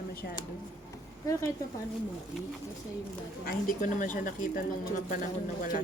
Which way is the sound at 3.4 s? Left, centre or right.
Left.